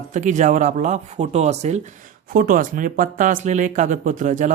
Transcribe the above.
की ज्यावर आपला फोटो असेल, फोटो असेल म्हणजे पत्ता असलेलं एक कागदपत्र, ज्याला.